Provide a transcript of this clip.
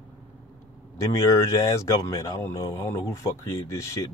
Demiurge ass government. I don't know. I don't know who the fuck created this shit.